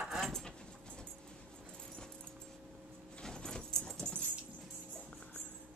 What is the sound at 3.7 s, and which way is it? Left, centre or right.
Dog, centre.